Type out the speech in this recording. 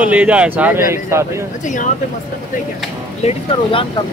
ले जाए सारे एक साथ। अच्छा यहाँ पे मसला पता है क्या, लेडीज का रुझान कम।